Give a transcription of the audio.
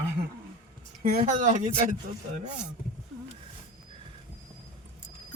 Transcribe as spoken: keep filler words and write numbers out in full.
Kita ito, tara.